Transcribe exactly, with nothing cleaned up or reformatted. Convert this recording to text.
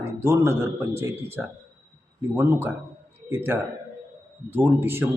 आणि दोन नगरपंचायतीचा निवडणुका येत्या दोन डिसेंबर.